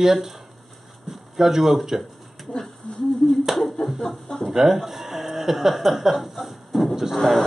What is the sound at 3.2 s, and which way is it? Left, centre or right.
Finger snapping, centre.